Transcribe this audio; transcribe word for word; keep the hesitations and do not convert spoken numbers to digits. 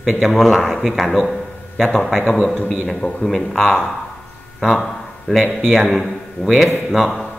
เป็นจำนวนหลายคือกันเนาะจะต้องไปกับ verb to be นั่นก็คือเป็น are เนาะและเปลี่ยน wave เนาะ.